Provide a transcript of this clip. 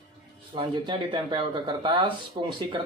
Selanjutnya ditempel ke kertas. Fungsi